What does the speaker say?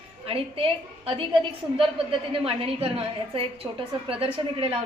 आणि ते अधिक अधिक सुंदर पद्धतीने मांडणी करणं ह्याचं एक छोटंसं प्रदर्शन इकडे लावलं.